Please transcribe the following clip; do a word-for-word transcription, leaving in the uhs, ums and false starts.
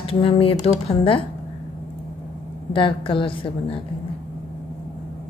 में हम ये दो फंदा डार्क कलर से बना लेंगे।